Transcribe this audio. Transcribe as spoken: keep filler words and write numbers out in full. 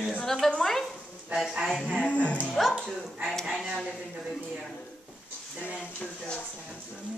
A little bit more? But I have a man too. I, I now live in the Riviera. The man two doors down from me.